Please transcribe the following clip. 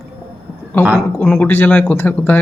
আর ঊনকোটি জেলায় কোথায় কোথায়?